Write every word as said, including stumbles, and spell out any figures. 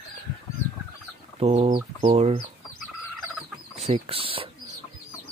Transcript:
two, four, six.